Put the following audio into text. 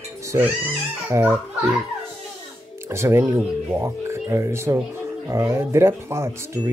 So when you walk, there are paths to